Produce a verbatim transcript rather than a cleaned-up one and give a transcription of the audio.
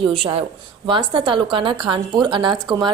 યોજાયો. વાંસદા તાલુકાના ખાનપુર અનાથકુમાર.